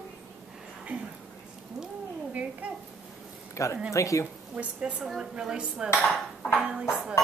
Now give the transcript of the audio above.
Ooh, very good. Got it. Thank you. Whisk this really slowly, really slow.